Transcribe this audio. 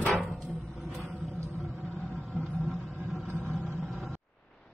(no speech)